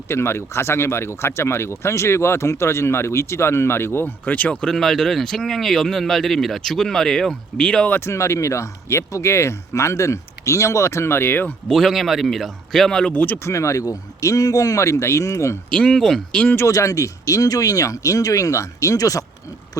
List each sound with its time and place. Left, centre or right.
0.1 s speech: left
4.7 s speech: centre
8.0 s speech: left
11.7 s speech: centre
13.1 s speech: left
13.4 s speech: left
15.7 s speech: centre
16.6 s speech: left
19.8 s a sound: left